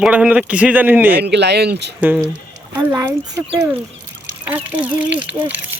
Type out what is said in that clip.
পড়াশোনা তো কিছুই জানিস নি। লায়নকে লায়ন্স। হ্যাঁ। আর লাইন একটা জিনিস।